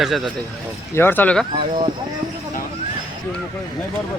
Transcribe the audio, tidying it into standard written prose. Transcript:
चर्चा होते का? यावर चालू आहे का? नाही, बरोबर.